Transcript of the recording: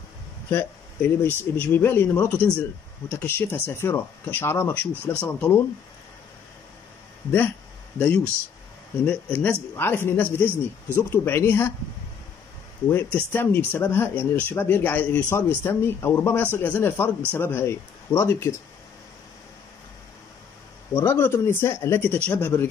فاللي مش بيبالي ان مراته تنزل متكشفه سافره، شعرها مكشوف، لابسه بنطلون، ده ديوس. لأن الناس عارف ان الناس بتزني في زوجته بعينيها وبتستمني بسببها، يعني الشباب يرجع يصار ويستمني، أو ربما يصل إلى زنا الفرج بسببها إيه، وراضي بكده. والرجل من النساء التي تتشبه بالرجال.